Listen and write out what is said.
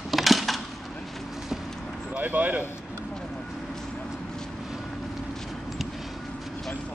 3 beide.